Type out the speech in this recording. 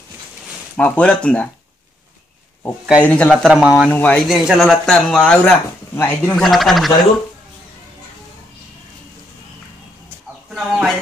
మా పూరొస్తుందా? ఒక్క 5 నిమిషాలు వస్తారా మామ? నువ్వు 5 నిమిషాలు వస్తా, నువ్వు ఆగురా, నువ్వు 5 నిమిషాలు వస్తా, నువ్వు జరుగు. వస్తున్నా మామ, 5.